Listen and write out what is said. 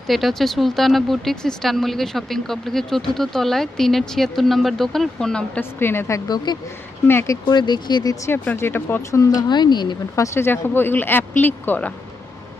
তো এটা হচ্ছে Sultana boutiques, eastern Mallika shopping কমপ্লেক্সের চতুর্থ তলায় 3-এর 76 নম্বর দোকানের। ফোন নাম্বারটা স্ক্রিনে থাকবে। ওকে, আমি এক এক করে দেখিয়ে দিচ্ছি, আপনার যেটা পছন্দ হয় নিয়ে নেবেন। ফার্স্টে দেখাবো এগুলো অ্যাপ্লিক করা।